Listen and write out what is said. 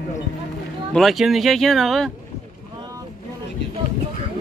Bular kimniki ekan, og'a?